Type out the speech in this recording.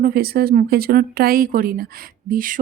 Face wash মুখের জন্য try করি না। ভীষণ।